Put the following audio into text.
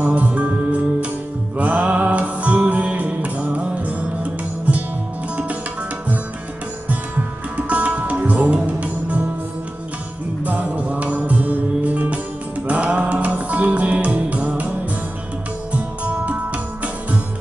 Vasudevaya. Om Bhagavate Vasudevaya.